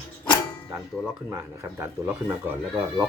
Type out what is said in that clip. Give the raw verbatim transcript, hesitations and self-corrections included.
ดันตัวล็อกขึ้นมานะครับ ดันตัวล็อกขึ้นมาก่อนแล้วก็ล็อก